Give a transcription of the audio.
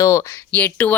ఎటువంటి.